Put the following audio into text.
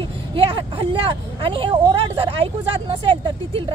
हे हल्ला आणि हे ओरड जर ऐकू जात नसेल तर तेथील.